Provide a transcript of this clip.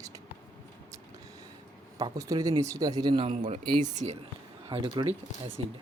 পাকস্থলীতে নিঃসৃত অ্যাসিডের নাম বলো। HCl, hydrochloric acid.